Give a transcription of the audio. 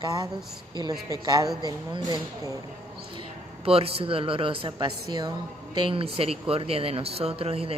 Pecados y los pecados del mundo entero. Por su dolorosa pasión, ten misericordia de nosotros y del